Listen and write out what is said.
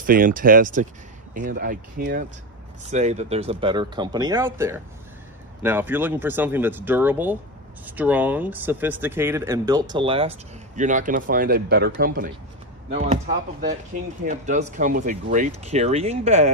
Fantastic, and I can't say that there's a better company out there. Now, if you're looking for something that's durable, strong, sophisticated, and built to last, you're not gonna find a better company. Now, on top of that, KingCamp does come with a great carrying bag.